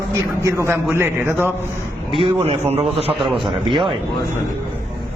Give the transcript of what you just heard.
কিরকম প্রেম করলে এটা? এটা তো বিয়ে হইব না 15 বছর 17 বছরে বিয়ে হয়।